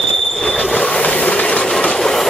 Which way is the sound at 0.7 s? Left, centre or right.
Left.